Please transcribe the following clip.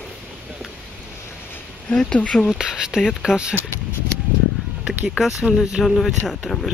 А это уже вот стоят кассы. Такие кассы у нас Зеленого театра были.